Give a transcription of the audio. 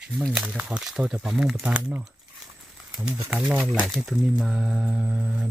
Mình gì đó khó tao cho bà mong bà ta nó bà mong bà ta lo lại cái tụi mình mà.